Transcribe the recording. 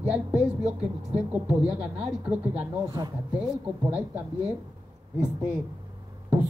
Ya el PES vio que Nixtenco podía ganar y creo que ganó Zacatelco por ahí también. Pues